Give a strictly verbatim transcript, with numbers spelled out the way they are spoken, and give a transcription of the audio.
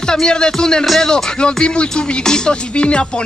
Esta mierda es un enredo, los vi muy subiditos y vine a poner.